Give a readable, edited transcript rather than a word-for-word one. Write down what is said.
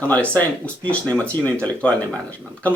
Каналі Сейм успішний емоційно-інтелектуальний менеджмент.